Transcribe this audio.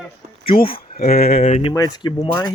TÜV, німецькі бумаги.